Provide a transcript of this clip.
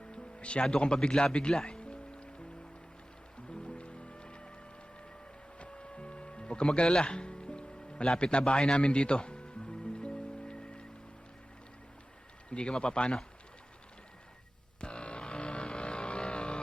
Masyado kang pabigla-bigla eh. Huwag kang mag-alala. Malapit na bahay namin dito. Hindi ka mapapano.